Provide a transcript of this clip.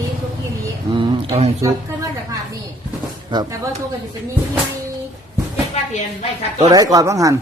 สุกอีหลี เอาให้สุก ขึ้นมาจากภาพนี่ ครับ แต่ว่าสุกก็จะเป็นนี่ไง คิดว่าเตียนไว้ครับ ตัวใดก่อนบ้างหัน